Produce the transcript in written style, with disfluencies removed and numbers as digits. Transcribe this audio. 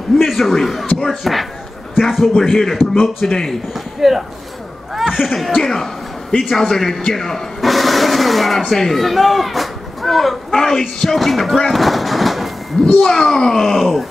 Misery, torture. That's what we're here to promote today. Get up. Get up. He tells her to get up. Listen to what I'm saying. No. Oh, he's choking the breath. Whoa!